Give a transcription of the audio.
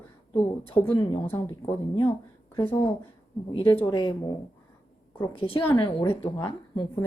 또 접은 영상도 있거든요. 그래서 뭐 이래저래 뭐 그렇게 시간을 오랫동안 뭐 보내.